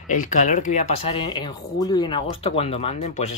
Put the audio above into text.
El calor que voy a pasar en julio y en agosto cuando manden, pues.